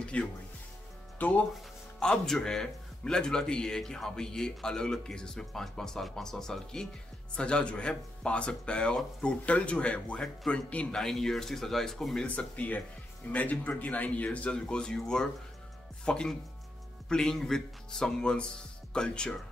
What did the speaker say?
हो गई। तो अब जो है मिला जुला के ये है कि हाँ भाई ये अलग अलग केसेस में 5-5 साल 5-5 साल की सजा जो है पा सकता है और टोटल जो है वो है 29 इयर्स की सजा इसको मिल सकती है। Imagine 29 years just because you were fucking playing with someone's culture.